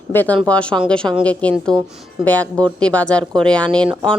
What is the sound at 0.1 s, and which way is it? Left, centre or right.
A woman's voice, centre.